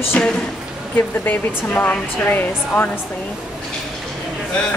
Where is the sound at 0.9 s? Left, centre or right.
Left.